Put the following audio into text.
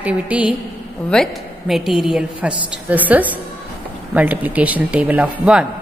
Activity with material first. This is multiplication table of 1.